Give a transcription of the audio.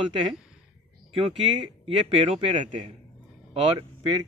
बोलते हैं? क्योंकि ये पेड़ों पे रहते हैं और पेड़।